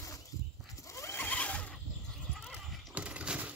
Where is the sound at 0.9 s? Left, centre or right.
Left.